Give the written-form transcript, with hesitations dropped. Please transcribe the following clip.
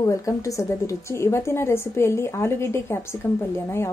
Welcome to Sadabhiruchi. ಇವತ್ತಿನ ರೆಸಿಪಿಯಲ್ಲಿ ಆಲೂಗೆಡ್ಡೆ capsicum ಪಲ್ಯನ ಯಾವ